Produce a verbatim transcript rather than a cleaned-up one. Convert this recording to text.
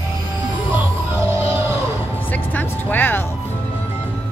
Six times twelve.